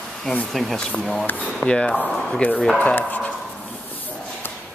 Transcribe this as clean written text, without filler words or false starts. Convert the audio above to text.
And the thing has to be on. Yeah, to get it reattached.